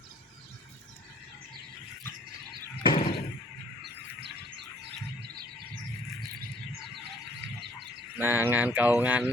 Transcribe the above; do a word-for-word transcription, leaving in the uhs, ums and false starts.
หน้างานเก่างาน